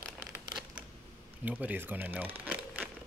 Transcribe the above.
Nobody's gonna know.